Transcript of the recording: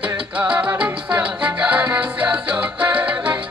Caricias. Y caricias yo te di.